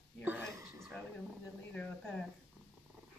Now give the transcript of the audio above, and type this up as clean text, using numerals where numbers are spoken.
You're right. She's probably going to be the leader of the pack.